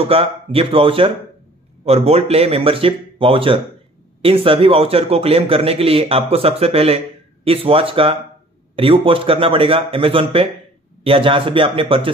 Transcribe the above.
का gift voucher और bolt play membership voucher. इन सभी वाउचर को क्लेम करने के लिए आपको सबसे पहले इस वॉच का रिव्यू पोस्ट करना पड़ेगा अमेज़न पे या जहां से भी आपने परचेस।